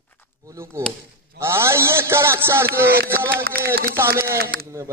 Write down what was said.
Blue को। और ये कड़क शॉट कवर के दिशा में।